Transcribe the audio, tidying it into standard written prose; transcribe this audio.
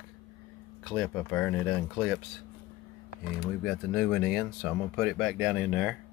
clip up there and it unclips. And we've got the new one in, so I'm gonna put it back down in there.